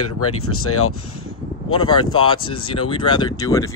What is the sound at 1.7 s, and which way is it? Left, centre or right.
Speech, centre.